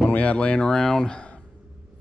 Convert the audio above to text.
One we had laying around.